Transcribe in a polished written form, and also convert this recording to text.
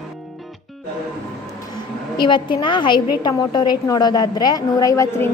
ಇವತ್ತಿನ hybrid tomato rate ನೋಡೋದಾದರೆ 150ರಿಂದ.